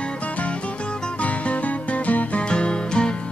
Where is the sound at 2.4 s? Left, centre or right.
Left.